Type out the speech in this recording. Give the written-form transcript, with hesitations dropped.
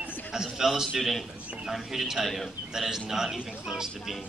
As a fellow student, I'm here to tell you that it is not even close to being